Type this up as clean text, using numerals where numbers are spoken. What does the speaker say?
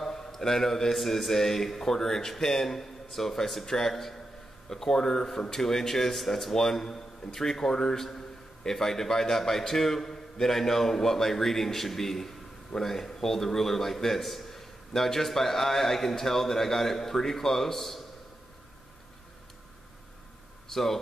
And I know this is a 1/4 inch pin, so if I subtract a quarter from 2 inches, that's 1 3/4. If I divide that by 2, then I know what my reading should be when I hold the ruler like this. Now just by eye, I can tell that I got it pretty close. So